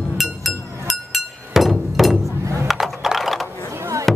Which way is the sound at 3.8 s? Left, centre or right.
Right.